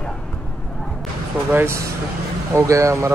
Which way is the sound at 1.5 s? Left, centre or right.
Right.